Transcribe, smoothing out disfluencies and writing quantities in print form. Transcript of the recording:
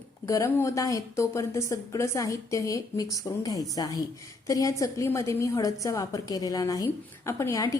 गरम होत आहे तोपर्यंत सगळं साहित्य हे मिक्स करून घ्यायचं आहे. तर ह्या चकलीमध्ये मी हळदचा वापर केलेला नाही. आपण या.